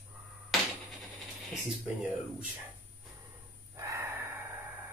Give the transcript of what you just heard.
E si spegne la luce.